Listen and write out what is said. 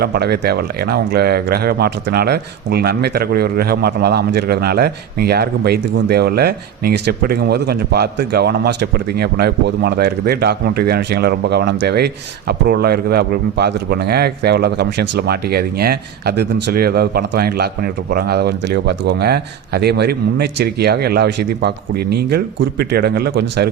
படவே தேவையில்லை. ஏன்னா உங்களை கிரக மாற்றத்தினால உங்களுக்கு நன்மை தரக்கூடிய ஒரு கிரக மாற்றமாக தான் அமைஞ்சிருக்கிறதுனால நீங்கள் யாருக்கும் பயந்துக்கவும் தேவையில்லை. நீங்கள் ஸ்டெப் எடுக்கும்போது கொஞ்சம் பார்த்து கவனமாக ஸ்டெப் எடுத்தீங்க அப்படின்னாவே போதுமானதாக இருக்குது. டாக்குமெண்ட் ரீதியான விஷயங்களை ரொம்ப கவனம் தேவை. அப்ரூவல்லாம் இருக்குதா அப்படி இப்படின்னு பார்த்துட்டு பண்ணுங்கள். தேவையில்லாத கமிஷன்ஸில் மாட்டிக்காதீங்க. அது இதுன்னு சொல்லி ஏதாவது பணத்தை வாங்கி லாக் பண்ணி விட்டு போகிறாங்க, அதை கொஞ்சம் தெளிவாக பார்த்துக்கோங்க. அதே மாதிரி முன்னெச்சரிக்கையாக எல்லா விஷயத்தையும் பார்க்கக்கூடிய நீங்கள் குறிப்பிட்ட இடங்களில் கொஞ்சம்.